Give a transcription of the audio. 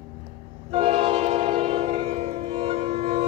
(no speech)